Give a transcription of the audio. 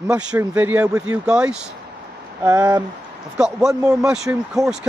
Mushroom video with you guys. I've got one more mushroom course.